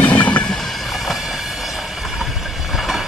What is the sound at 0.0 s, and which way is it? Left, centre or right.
Train, left.